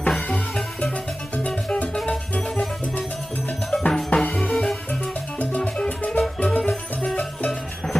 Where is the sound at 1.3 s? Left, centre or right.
Left.